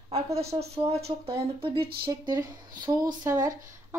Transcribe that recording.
Arkadaşlar soğuğa çok dayanıklı bir çiçektir. Soğuğu sever.